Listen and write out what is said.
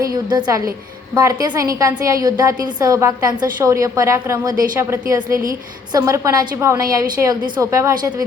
हे युद्ध चालले. भारतीय सैनिकांचे या युद्धातील सहभाग, त्यांचं शौर्य, पराक्रम व देशाप्रती असलेली समर्पणाची भावना याविषयी अगदी सोप्या भाषेत.